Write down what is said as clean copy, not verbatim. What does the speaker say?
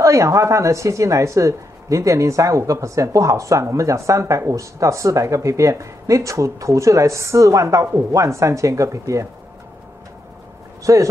二氧化碳呢吸进来是0.035个 percent，不好算。我们讲350到400个 ppm，你吐出来4万到53,000个 ppm。所以说。